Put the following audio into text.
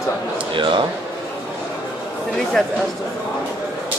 Ja. Den ich als erstes.